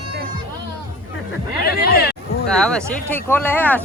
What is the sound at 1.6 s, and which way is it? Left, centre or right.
Speech, left.